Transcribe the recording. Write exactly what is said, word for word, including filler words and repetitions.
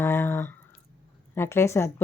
Necklace. అద్భుతం.